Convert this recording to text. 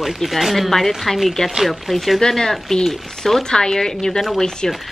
You guys, and by the time you get to your place, you're gonna be so tired and you're gonna waste your